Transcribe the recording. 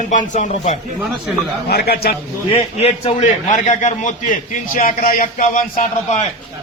55 रुपये. मार्का एक चवळी मार्काकर मोती 311, 51, 60 रुपये.